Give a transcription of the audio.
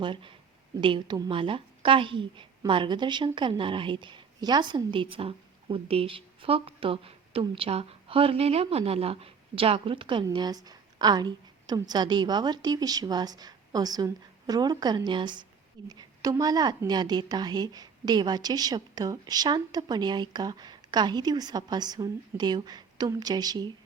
देव तुम्हाला काही मार्गदर्शन करणार आहेत. या संधीचा उद्देश फक्त तुमच्या हरलेल्या मनाला जागृत करण्यास आणि तुमचा देवावरती विश्वास असून रोड करण्यास तुम्हाला आज्ञा देत आहे. देवाचे शब्द शांतपणे ऐका. काही दिवसापासून देव तुमच्याशी.